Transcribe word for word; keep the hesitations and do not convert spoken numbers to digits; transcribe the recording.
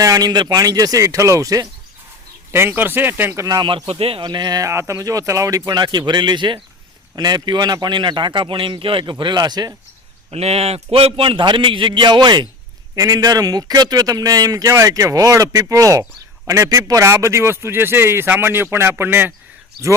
આની અંદર પાણી જે છે એ ઠલવશે. ટેન્કર છે, ટેન્કરના મારફતે. અને આ તમે જુઓ, તલાવડી પણ આખી ભરેલી છે અને પીવાના પાણીના ટાંકા પણ એમ કહેવાય કે ભરેલા છે. અને કોઈ પણ ધાર્મિક જગ્યા હોય એની અંદર મુખ્યત્વે તમને એમ કહેવાય કે વડ, પીપળો અને પીપર, આ બધી વસ્તુ જે છે એ સામાન્યપણે આપણને જોવા.